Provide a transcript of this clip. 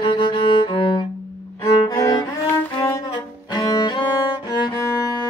(no speech)